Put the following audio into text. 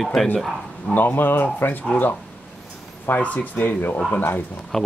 Normal French Bulldog, 5-6 days they open eyes.